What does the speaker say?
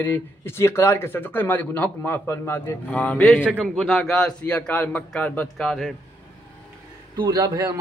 इसी इकरार के सदक़े हमारे गुनाहों को माफ़ फरमा दे। बेशक हम गुनाहगार, सियाकार, मक्कार, बदकार हैं, तू रब है।